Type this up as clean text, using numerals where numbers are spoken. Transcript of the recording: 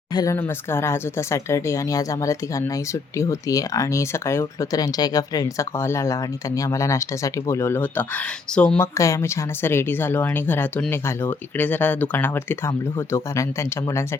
Hello, नमस्कार. आज होता सॅटर्डे आणि आज आम्हाला तिघांनाही सुट्टी होती आणि सकाळी उठलो तर यांच्या एका फ्रेंडचा कॉल आला आणि त्यांनी आम्हाला नाश्त्यासाठी बोलवलं होतं. सो मग काय, आम्ही छान असं रेडी झालो आणि घरातून निघालो. इकडे जरा दुकानावरती थांबलो होतो, कारण त्यांच्या मुलांसाठी.